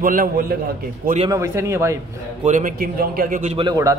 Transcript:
बोलना बोल ले खा के। कोरिया में वैसे नहीं है भाई, कोरिया में किम जोंग के आगे कुछ बोले उड़ा।